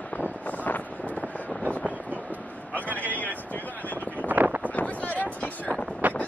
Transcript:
That's really cool. I was gonna get you guys to do that and then look at each other. I wish I had a t-shirt. Like this.